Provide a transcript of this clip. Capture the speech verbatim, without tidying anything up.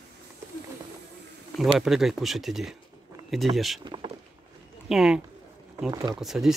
Давай прыгай, кушать иди. Иди ешь. Не. Вот так вот садись.